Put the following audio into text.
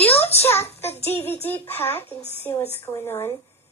You check the DVD pack and see what's going on.